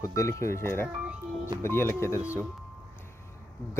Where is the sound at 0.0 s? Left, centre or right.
Left.